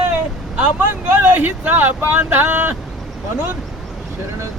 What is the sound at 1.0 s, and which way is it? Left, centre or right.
Speech, right.